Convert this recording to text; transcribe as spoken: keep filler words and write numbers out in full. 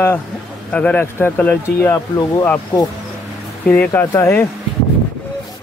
अगर extra colour चाहिए आप लोगों आपको। फिर एक आता है।